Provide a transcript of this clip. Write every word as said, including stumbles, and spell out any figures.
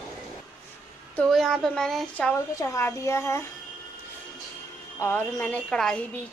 तो यहाँ पे मैंने चावल को चढ़ा दिया है और मैंने कढ़ाई भी।